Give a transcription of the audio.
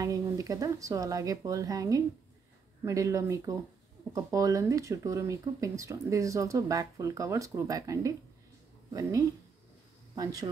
Hanging ఉంది కదా, so అలాగే పర్ల్ హ్యాంగింగ్, మిడిల్లో మీకు ఒక పర్ల్ ఉంది, చుట్టూరు మీకు pink stone. This is also back full covered screw back అండి. ఇవన్నీ పంచులో.